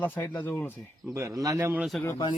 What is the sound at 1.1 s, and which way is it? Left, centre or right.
Speech, right.